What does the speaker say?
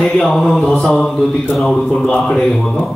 ಹೇಗೆ ಅವನು ಒಂದು ಹೊಸ ಒಂದು ದಿಕ್ಕನ್ನು ಹುಡುಕೊಂಡು ಆ ಕಡೆಗೆ ಹೋದನು.